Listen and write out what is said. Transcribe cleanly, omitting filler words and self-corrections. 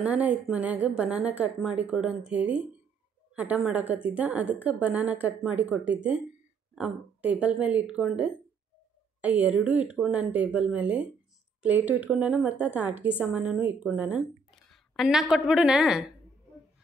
Banana ಇತ್ತು ಮನ್ಯಾಗ, banana cut ಮಾಡಿ ಕೊಡು ಅಂಥೇಳಿ ಹಠ ಮಾಡಾಕತ್ತಿದ್ದ. ಅದಕ್ಕೆ ಬನಾನ ಕಟ್ ಮಾಡಿ ಕೊಟ್ಟಿದ್ದೆ. ಆ ಟೇಬಲ್ ಮೇಲೆ ಇಟ್ಕೊಂಡು, ಎರಡೂ ಇಟ್ಕೊಂಡಾನ ಟೇಬಲ್ ಮೇಲೆ, ಪ್ಲೇಟು ಇಟ್ಕೊಂಡಾನ ಮತ್ತು ಅದು ಆಟ್ಗಿ ಸಾಮಾನೂ ಇಟ್ಕೊಂಡಾನ. ಅನ್ನ ಕೊಟ್ಬಿಡುನಾ?